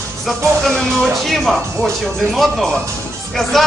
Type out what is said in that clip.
Закоханими очима в очі один одного сказати.